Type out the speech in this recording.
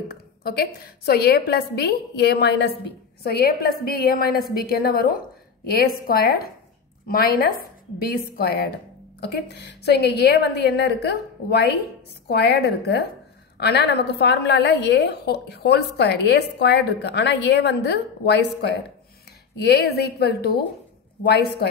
இருக்கு. Okay, so a plus b, a minus b. So a plus b, a minus பிக்கு என்ன வரும்? A squared minus b squared. Okay, so இங்கே ஏ வந்து என்ன இருக்கு? Y squared இருக்கு. ஆனால் நமக்கு ஃபார்முலால a whole squared, a squared இருக்கு. ஆனால் ஏ வந்து y squared. A is equal to y square.